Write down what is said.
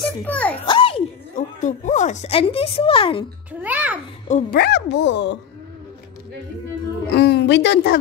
Octopus. Ay! Octopus. And this one? Crab. Oh, bravo. We don't have